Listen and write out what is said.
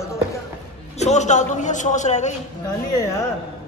Sauce डाल दो भैया, सॉस रह गई। डाली है यार।